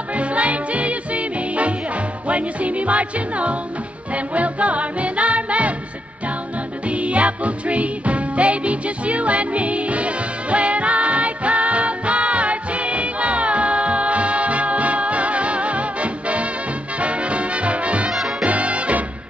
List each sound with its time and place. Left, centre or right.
0.1 s music: right
6.9 s music: right